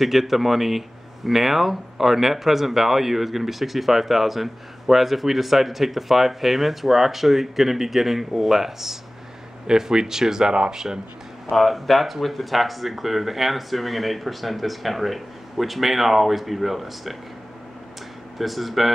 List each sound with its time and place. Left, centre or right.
0.0 s speech: centre
11.5 s speech: centre
18.4 s speech: centre